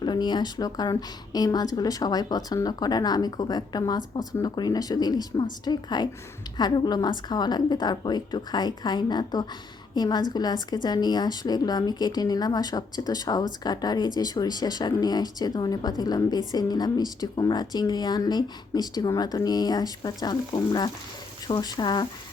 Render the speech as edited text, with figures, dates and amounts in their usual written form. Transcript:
নিয়ে আসলো, কারণ এই মাছগুলো সবাই পছন্দ করে না। আমি খুব একটা মাছ পছন্দ করি না, শুধু ইলিশ মাছটাই খাই। আর ওগুলো মাছ খাওয়া লাগবে, তারপর একটু খাই, খাই না। তো এই মাছগুলো আজকে যা নিয়ে আসলো এগুলো আমি কেটে নিলাম। আর সবচেয়ে তো সহজ কাটার এই যে সরিষা শাক নিয়ে আসছে, ধনে পাতা এগুলো আমি বেছে নিলাম। মিষ্টি কুমড়া, চিংড়ি আনলেই মিষ্টি কুমড়া তো নিয়েই আসবা, চাল কুমড়া, শসা।